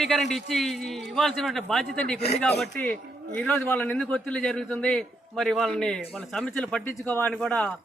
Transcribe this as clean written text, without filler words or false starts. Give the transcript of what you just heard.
Current ఇవ్వాల్సిన బాధ్యత నీకు ఉంది కాబట్టి ఈరోజు వాళ్ళని ఎందుకు ఒత్తిడి జరుగుతుంది? మరి వాళ్ళ సమస్యలు పట్టించుకోవాలని కూడా.